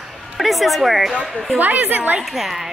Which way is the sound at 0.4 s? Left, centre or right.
Centre.